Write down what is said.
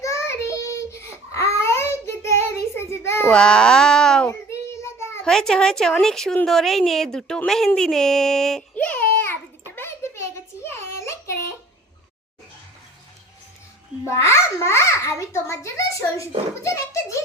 गोरी आएगी तेरी सजना। ওয়াও, মেহেন্দি লাগা। হয়েছে হয়েছে, অনেক সুন্দর। এই নে দুটো মেহেন্দি নে। ইয়ে, আমি দুটো মেহেন্দি পেয়ে গেছি। ইয়ে, লাইক করে। মা, মা, আমি তোমার জন্য সরস্বতী পূজার একটা জিনিস।